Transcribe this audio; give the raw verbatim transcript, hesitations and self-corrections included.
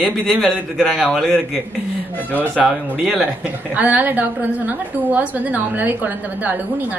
தேம்பி தேம்பி அழுதுட்டு இருக்கிறாங்க. அவன் அழுகிறதுக்கு ஐயோ சாமி முடியல. அதனால டாக்டர் வந்து சொன்னாங்க டூ ஹவர்ஸ் வந்து நார்மலாவே குழந்தை வந்து அழுகும், நீங்க.